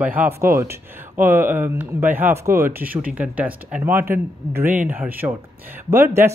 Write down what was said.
By half court shooting contest, and Martin drained her shot. But that's